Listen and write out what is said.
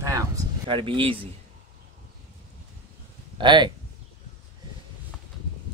Pounds. Try to be easy. Hey.